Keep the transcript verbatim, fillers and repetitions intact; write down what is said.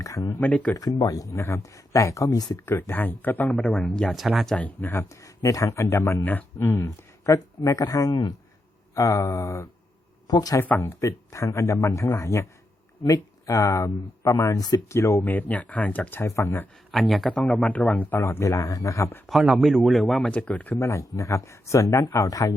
ครั้งไม่ได้เกิดขึ้นบ่อยนะครับ แต่ก็มีสิทธิ์เกิดได้ก็ต้องระมัดระวังอย่าชะล่าใจนะครับ ในทางอันดามันนะ อืม ก็แม้กระทั่ง พวกชายฝั่งติดทางอันดามันทั้งหลายเนี่ย ไม่ ประมาณ สิบ กิโลเมตรเนี่ยห่างจากชายฝั่งอ่ะอันนี้ก็ต้องระมัดระวังตลอดเวลานะครับ เพราะเราไม่รู้เลยว่ามันจะเกิดขึ้นเมื่อไหร่นะครับ ส่วนด้านอ่าวไทย